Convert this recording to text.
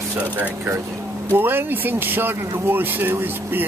It's very encouraging. Will anything short of the World Series be